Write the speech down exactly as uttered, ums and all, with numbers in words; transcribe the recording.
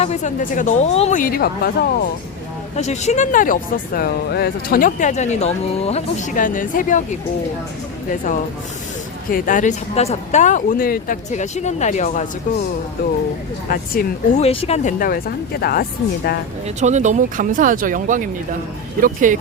하고 있었는데 제가 너무 일이 바빠서 사실 쉬는 날이 없었어요. 그래서 저녁 대전이 너무 한국 시간은 새벽이고 그래서 이렇게 날을 잡다 잡다 오늘 딱 제가 쉬는 날이어가지고 또 마침 오후에 시간 된다고 해서 함께 나왔습니다. 네, 저는 너무 감사하죠. 영광입니다. 이렇게.